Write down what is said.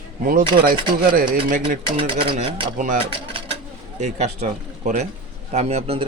মূলত রাইস কুকারের এই ম্যাগনেট টুনের কারণে আপনার এই কাজটা করে। তা আমি আপনাদের।